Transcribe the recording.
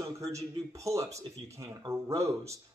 Encourage you to do pull-ups if you can, or rows.